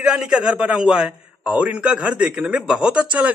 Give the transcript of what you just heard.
रानी का घर बना हुआ है और इनका घर देखने में बहुत अच्छा लग।